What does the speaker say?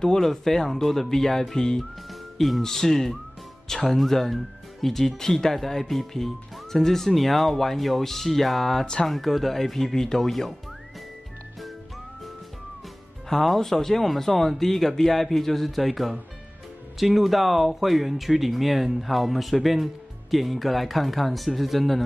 多了非常多的 VIP、影视、成人以及替代的 APP，甚至是你要玩游戏啊、唱歌的 APP 都有。好，首先我们送的第一个 VIP 就是这个，进入到会员区里面，好，我们随便点一个来看看，是不是真的能。